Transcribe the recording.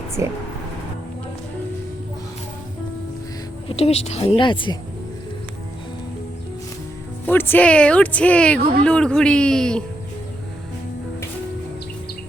এটা বেশ ঠান্ডা আছে। উঠছে উঠছে গুবলুর ঘুড়ি।